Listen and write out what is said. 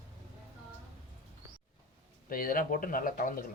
இப்போ இதெல்லாம் போட்டு நல்லா கலந்துக்கலாம்.